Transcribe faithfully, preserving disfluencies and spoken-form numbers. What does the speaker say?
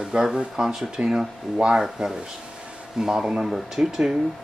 Gerber Concertina wire cutters, model number two two.